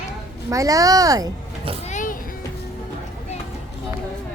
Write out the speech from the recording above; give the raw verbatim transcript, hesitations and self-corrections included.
ไปเลย